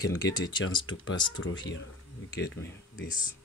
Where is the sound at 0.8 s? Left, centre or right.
Left.